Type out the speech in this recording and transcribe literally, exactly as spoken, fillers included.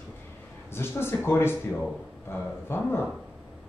Za šta se koristi ovo? Vama.